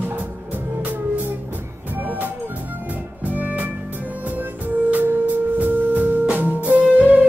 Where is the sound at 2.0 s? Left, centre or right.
Right.